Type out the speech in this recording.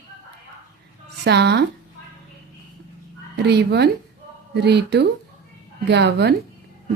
Sa, Ri 1, Ri 2, Ga 1.